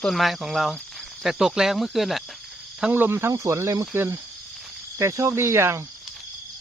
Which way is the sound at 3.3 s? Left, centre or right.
Right.